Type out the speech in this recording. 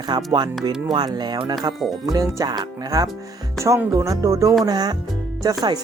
ครับวันเว้นวันแล้วนะครับผมเนื่องจากนะครับช่องโดนัทโดโดนะฮะจะใส่